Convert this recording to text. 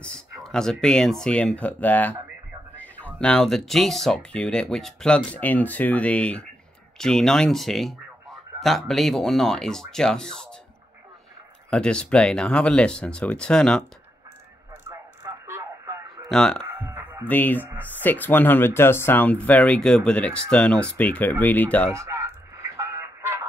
Has a BNC input there. Now the GSOC unit, which plugs into the G90, that, believe it or not, is just a display. Now have a listen. So we turn up. Now the 6100 does sound very good with an external speaker. It really does.